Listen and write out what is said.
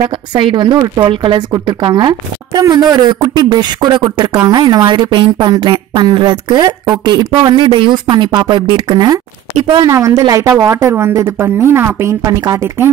Side வந்து ஒரு 12 colours கொடுத்துருக்காங்க. அப்புறம் வந்து ஒரு குட்டி ப்ரஷ் கூட கொடுத்துருக்காங்க இந்த மாதிரி பெயிண்ட் பண்ணுறதுக்கு. ஓகே, இப்போ வந்து இதை யூஸ் பண்ணி பார்ப்போம் எப்படி இருக்குன்னு. இப்போ நான் வந்து லைட்டாக வாட்டர் வந்து இது பண்ணி நான் பெயிண்ட் பண்ணி காட்டியிருக்கேன்.